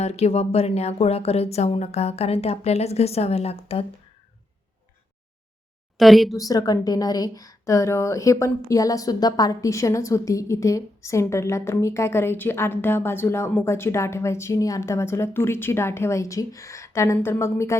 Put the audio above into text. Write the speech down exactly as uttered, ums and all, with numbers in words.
किंवा बरण्या गोळा करत जाऊ नका, कारण ते आपल्यालाच घसाव्या लागतात. तर हे दुसरं कंटेनर आहे. तर हे पण यालासुद्धा पार्टिशनच होती इथे सेंटरला. तर मी काय करायची, अर्ध्या बाजूला मुगाची डाळ ठेवायची आणि अर्ध्या बाजूला तुरीची डाळ ठेवायची. त्यानंतर मग मी काय.